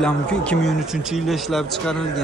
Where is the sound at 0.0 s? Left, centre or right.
Centre.